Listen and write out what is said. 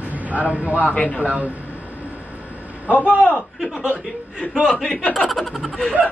Parang mukha kang clown. Opo! Bakit? Bakit?